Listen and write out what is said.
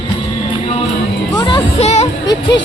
Burası müthiş.